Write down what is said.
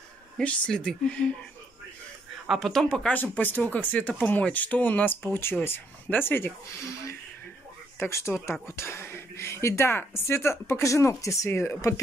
Видишь, следы? А потом покажем после того, как Света помоет, что у нас получилось. Да, Светик? Так что вот так вот. И да, Света, покажи ногти свои.